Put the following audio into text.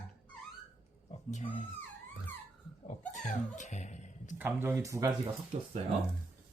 오케이. 오케이, 오케이. 감정이 두 가지가 섞였어요.